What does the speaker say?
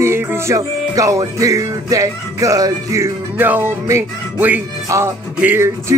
TV show going today, 'cause you know me, we are here to.